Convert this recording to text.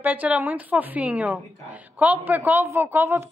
Pet era muito fofinho. Qual